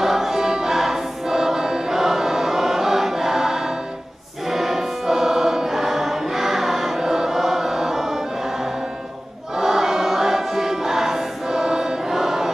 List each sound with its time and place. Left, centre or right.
0.0 s choir: centre
4.5 s music: centre
9.6 s choir: centre